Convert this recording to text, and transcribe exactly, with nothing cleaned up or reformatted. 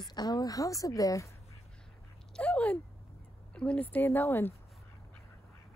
Our house up there. That one. I'm gonna stay in that one.